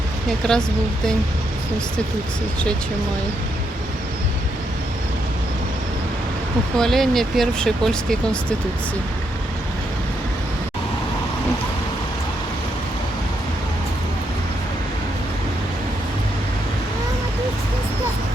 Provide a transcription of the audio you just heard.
Якраз був день Конституції, 3 мая. Ухвалення першої польської конституції.